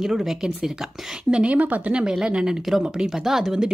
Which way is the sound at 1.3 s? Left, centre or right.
Right.